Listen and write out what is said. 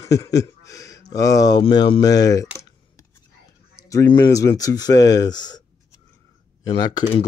Oh, man, I'm mad. 3 minutes went too fast. And I couldn't go.